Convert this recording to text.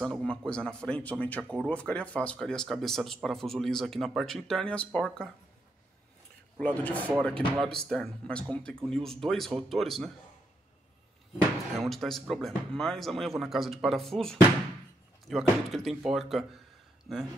Alguma coisa na frente, somente a coroa, ficaria fácil. Ficaria as cabeças dos parafusos lisos aqui na parte interna e as porcas pro lado de fora, aqui no lado externo. Mas como tem que unir os dois rotores, né? É onde está esse problema. Mas amanhã eu vou na casa de parafuso. Eu acredito que ele tem porca, né?